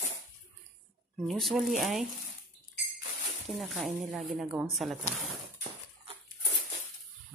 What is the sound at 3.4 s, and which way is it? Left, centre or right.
Speech, centre.